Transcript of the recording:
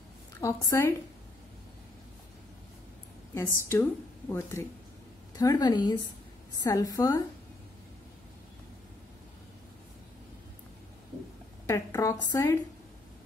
oxide S2O3. Third one is sulfur tetroxide.